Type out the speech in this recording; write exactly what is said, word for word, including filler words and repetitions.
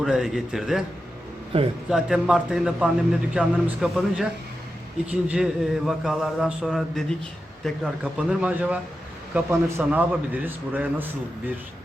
Buraya getirdi. Evet. Zaten Mart ayında pandemide dükkanlarımız kapanınca ikinci e, vakalardan sonra dedik tekrar kapanır mı acaba? Kapanırsa ne yapabiliriz? Buraya nasıl bir